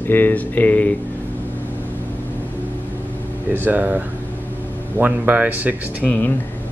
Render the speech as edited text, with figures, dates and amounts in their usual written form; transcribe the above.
Is a 1 by 16.